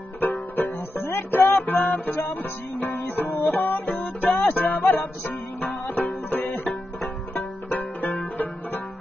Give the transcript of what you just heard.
སི་ཀ་པ་ཁྲ་མོ་གཅིག་གཉིས་གསུམ་ཡོད་ད་བྱ་བ་རབ་ཅིག་ང་ཐུག་ཟེར།